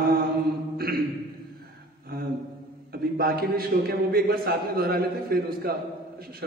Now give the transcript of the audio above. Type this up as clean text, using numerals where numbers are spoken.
अभी बाकी भी श्लोक हैं वो भी एक बार साथ में दोहरा लेते हैं, फिर उसका।